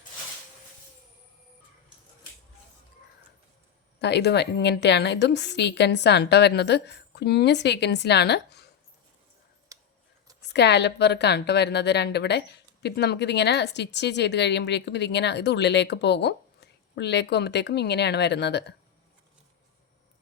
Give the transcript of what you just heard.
ഇത് ഇങ്ങനത്തെയാണ്. ഇതും സ്വീക്കൻസ് ആണ് കേട്ടോ വരുന്നത്. കുഞ്ഞ് സ്വീക്കൻസിലാണ്, സ്കാലപ്പ് വർക്കാണ് കേട്ടോ വരുന്നത് രണ്ടിവിടെ. ഇത് നമുക്കിതിങ്ങനെ സ്റ്റിച്ച് ചെയ്ത് കഴിയുമ്പോഴേക്കും ഇതിങ്ങനെ ഇത് ഉള്ളിലേക്ക് പോകും. ഉള്ളിലേക്ക് പോകുമ്പോഴത്തേക്കും ഇങ്ങനെയാണ് വരുന്നത്.